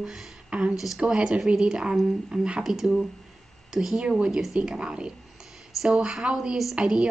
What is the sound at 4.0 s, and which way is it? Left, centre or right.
Speech, centre.